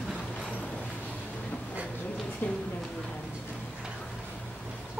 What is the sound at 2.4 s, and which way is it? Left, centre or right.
Speech, left.